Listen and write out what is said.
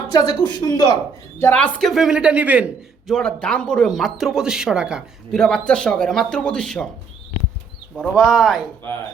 বাচ্চা আছে খুব সুন্দর। যারা আজকে ফ্যামিলিটা নেবেন, জোড়াটার দাম পড়বে মাত্র 2500 টাকা। দুটা বাচ্চার সহকারে মাত্র 2500। বড় ভাই। ভাই।